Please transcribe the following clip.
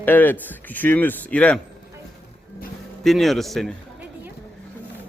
Evet, küçüğümüz İrem. Dinliyoruz seni. Ne diyeyim?